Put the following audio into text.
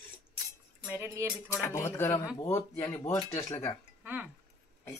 मेरे लिए भी थोड़ा बहुत गर्म है, बहुत यानी बहुत टेस्ट लगा।